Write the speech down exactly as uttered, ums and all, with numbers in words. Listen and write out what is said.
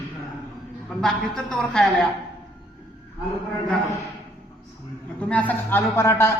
पण बाकी तर तवर खायला या. मग तुम्ही असा आलू पराठा.